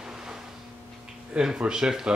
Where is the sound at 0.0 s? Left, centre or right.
Centre.